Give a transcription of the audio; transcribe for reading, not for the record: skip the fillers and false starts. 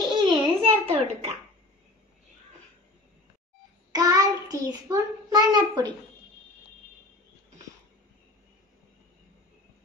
ഇനി ചേർത്ത് കൊടുക്കാം. 1/4 ടീസ്പൂൺ മഞ്ഞൾപ്പൊടി.